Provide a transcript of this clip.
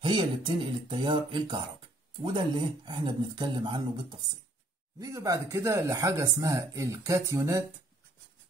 هي اللي بتنقل التيار الكهربي، وده اللي إحنا بنتكلم عنه بالتفصيل. نيجي بعد كده لحاجة اسمها الكاتيونات.